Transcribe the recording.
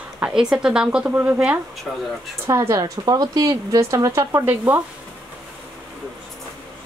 আর এই সেটটার দাম কত পড়বে ভাইয়া? 6800। 6800। পরবর্তী ড্রেসটা আমরা চটপট দেখবো।